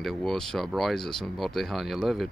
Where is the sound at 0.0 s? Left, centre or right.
Centre.